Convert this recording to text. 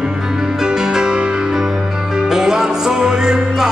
Och han så djupa.